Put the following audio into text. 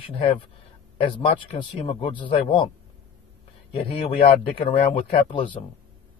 Have as much consumer goods as they want. Yet here we are dicking around with capitalism.